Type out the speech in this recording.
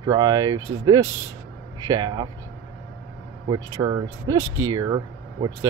drives this shaft, which turns this gear, which